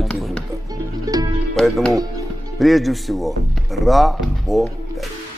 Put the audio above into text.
Результат. Поэтому прежде всего работать.